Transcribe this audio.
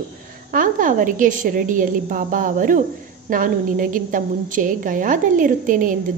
ಆಗ ಅವರಿಗೆ ಶಿರಡಿಯಲ್ಲಿ ಬಾಬಾ ಅವರು, ನಾನು ನಿನಗಿಂತ ಮುಂಚೆ ಗಯಾದಲ್ಲಿರುತ್ತೇನೆ ಎಂದು.